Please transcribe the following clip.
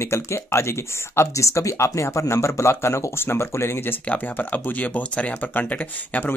निकल के आ जाएगी। अब जिसका भी आपने यहाँ पर नंबर ब्लॉक करना होगा उस नंबर को ले लेंगे। जैसे कि आप यहाँ पर अब्बू जी है, बहुत सारे यहाँ पर कॉन्टैक्ट है, यहाँ पर।